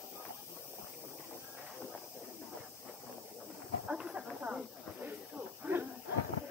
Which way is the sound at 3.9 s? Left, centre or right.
Centre.